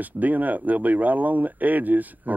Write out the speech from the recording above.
Just den up. They'll be right along the edges.